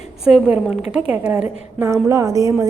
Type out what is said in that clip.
சிவபெருமான் கிட்ட கேட்குறாரு. நாமளும் அதே மாதிரி.